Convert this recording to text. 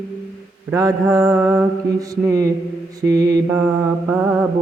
রাধা কৃষ্ণের সেবা পাব।